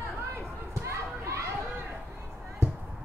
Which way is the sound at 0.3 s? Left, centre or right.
Right.